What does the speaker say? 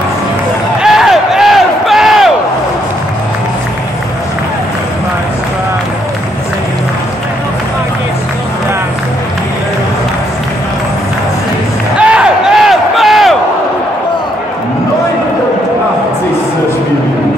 FSV! 89. Spielminute.